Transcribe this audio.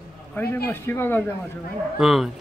अहिले म शिवगञ्जमा छु भाइ।